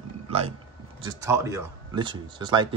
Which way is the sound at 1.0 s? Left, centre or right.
Centre.